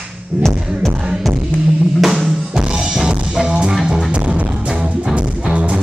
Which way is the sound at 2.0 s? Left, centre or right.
Centre.